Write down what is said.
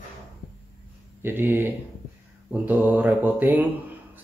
Jadi untuk repotting.